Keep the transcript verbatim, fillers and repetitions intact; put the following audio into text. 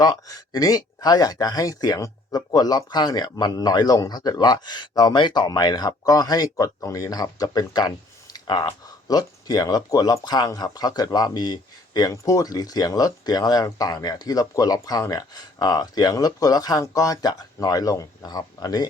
ก็ทีนี้ถ้าอยากจะให้เสียงรบกวนรอบข้างเนี่ยมันน้อยลง ถ้าเกิดว่าเราไม่ต่อไมค์นะครับ ก็ให้กดตรงนี้นะครับ จะเป็นการอ่าลดเสียงรบกวนรอบข้างครับ ถ้าเกิดว่ามีเสียงพูดหรือเสียงรถเสียงอะไรต่างๆเนี่ยที่รบกวนรอบข้างเนี่ยอ่าเสียงรบกวนรอบข้างก็จะน้อยลงนะครับ อันนี้